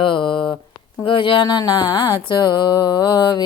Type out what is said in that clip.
गजाननाचं.